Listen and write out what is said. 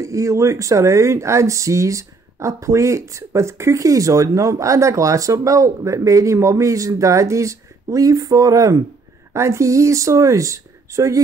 He looks around and sees a plate with cookies on them and a glass of milk that many mummies and daddies leave for him. And he eats those. So you